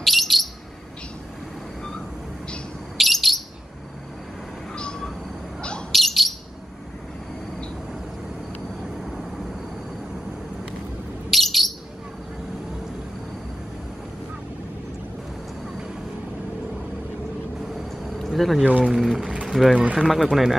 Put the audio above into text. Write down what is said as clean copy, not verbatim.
Rất là nhiều người mà thắc mắc là con này nó.